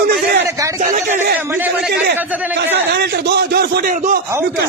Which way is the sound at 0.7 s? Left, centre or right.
Right.